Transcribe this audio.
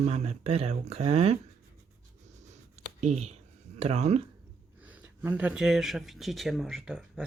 Mamy perełkę i tron. Mam nadzieję, że widzicie, może to Was.